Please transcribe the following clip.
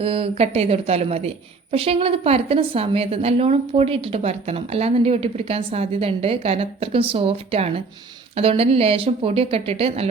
Cut ചെയ്ത് കൊടുത്താലും മതി. പക്ഷേ നിങ്ങളിത് പരത്തുന്ന സമയത്ത് നല്ലോണം പൊടി ഇട്ടിട്ട് പരത്തണം, അല്ലാന്നുണ്ടെങ്കിൽ ഒട്ടിപ്പിടിക്കാൻ സാധ്യത ഉണ്ട്. കാരണം അത്രക്കും സോഫ്റ്റാണ്. അതുകൊണ്ട് തന്നെ ലേശം പൊടിയൊക്കെ ഇട്ടിട്ട്.